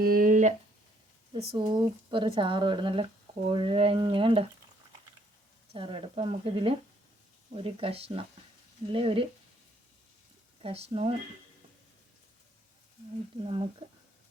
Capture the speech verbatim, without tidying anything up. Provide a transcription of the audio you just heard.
നല്ല സൂപ്പർ ചാറുകട, നല്ല കുഴഞ്ഞ് കണ്ടോ ചാറുകട. അപ്പോൾ നമുക്കിതിൽ ഒരു കഷ്ണം, നല്ല ഒരു കഷ്ണവും ആയിട്ട് നമുക്ക്.